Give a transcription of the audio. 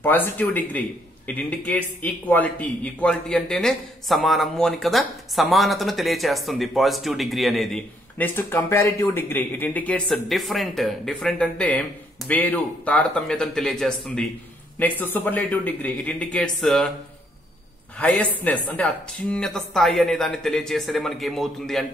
Positive degree, it indicates equality. Equality అంటేనే సమానము అని కదా, సమానతను తెలియచేస్తుంది పాజిటివ్ డిగ్రీ అనేది. Next comparative degree, it indicates different. Different అంటే వేరు, తారతమ్యతను తెలియజేస్తుంది. Next superlative degree, it indicates highestness, అంటే అత్యున్నత స్థాయి అనే దాన్ని తెలియజేసేది మనకి ఏమవుతుంది అంటే.